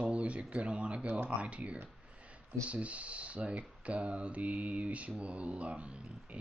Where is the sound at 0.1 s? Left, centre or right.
Right.